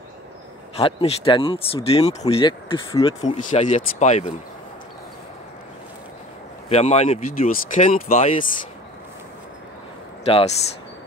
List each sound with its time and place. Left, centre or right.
0.7 s speech: left
3.2 s speech: left
6.7 s speech: left
10.2 s speech: left